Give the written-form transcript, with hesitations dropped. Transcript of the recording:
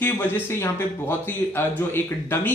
के वजह से यहाँ पे बहुत ही जो एक डमी।